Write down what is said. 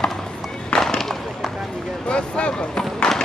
First server.